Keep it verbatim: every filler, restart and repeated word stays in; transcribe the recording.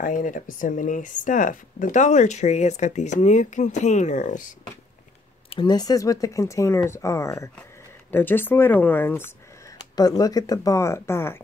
I ended up with so many stuff. The Dollar Tree has got these new containers. And this is what the containers are. They're just little ones, but look at the back.